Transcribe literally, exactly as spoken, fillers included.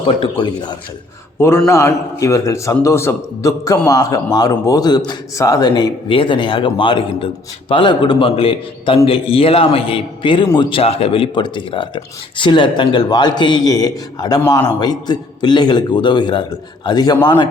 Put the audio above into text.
பட்டுக் கொள்கிறார்கள். ஒரு நாள் இவர்கள் சந்தோஷம் துக்கமாக மாறும்போது சாதனை வேதனையாக மாறுகின்றது. பல குடும்பங்களில் தங்கள் இயலாமையை பெருமூச்சாக வெளிப்படுத்துகிறார்கள். சிலர் தங்கள் வாழ்க்கையையே அடமானம் வைத்து பிள்ளைகளுக்கு உதவுகிறார்கள். அதிகமான.